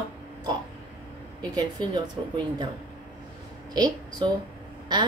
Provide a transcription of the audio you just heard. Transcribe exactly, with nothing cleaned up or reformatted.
You can feel your throat going down. Okay, so.